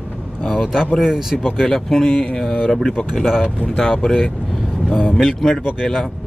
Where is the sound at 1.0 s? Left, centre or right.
Centre.